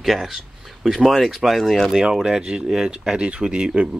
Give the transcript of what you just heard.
Gas, which might explain the old adage with the